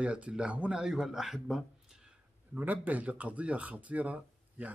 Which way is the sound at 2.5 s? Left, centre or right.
Right.